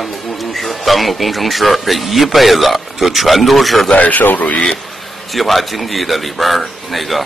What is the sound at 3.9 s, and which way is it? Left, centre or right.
Speech, left.